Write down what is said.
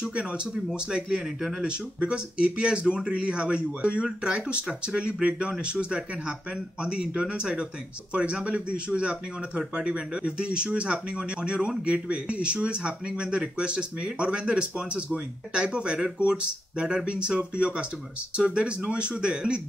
Issue can also be most likely an internal issue because APIs don't really have a UI. So you will try to structurally break down issues that can happen on the internal side of things. For example, if the issue is happening on a third-party vendor, if the issue is happening on your own gateway, the issue is happening when the request is made or when the response is going, the type of error codes that are being served to your customers. So if there is no issue there, only